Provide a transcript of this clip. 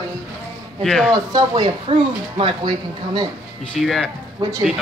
Until a Subway approved microwave can come in. You see that? Which is